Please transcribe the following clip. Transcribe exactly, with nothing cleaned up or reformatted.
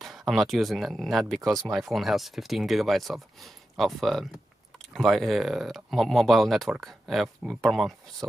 I'm not using net because my phone has fifteen gigabytes of, of uh, by, uh, mo mobile network uh, per month. So.